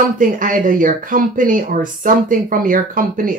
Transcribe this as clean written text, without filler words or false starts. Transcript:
Something either your company or something from your company.